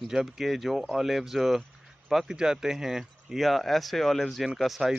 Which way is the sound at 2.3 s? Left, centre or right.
Centre.